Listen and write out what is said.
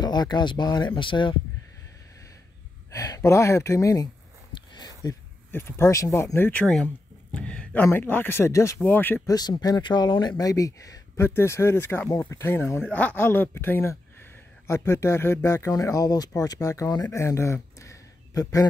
Like I was buying it myself. But I have too many. If a person bought new trim, I mean, like I said, just wash it, put some Penetrol on it, maybe put this hood, it's got more patina on it. I love patina. I'd put that hood back on it, all those parts back on it, and put